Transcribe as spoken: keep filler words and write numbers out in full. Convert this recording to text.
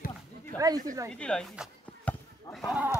Ready, Easy, easy.